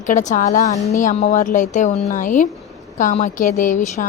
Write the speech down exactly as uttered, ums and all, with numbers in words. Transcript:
ఇక్కడ చాలా అన్ని అమ్మవార్లు అయితే ఉన్నాయి. కామాఖ్య దేవి.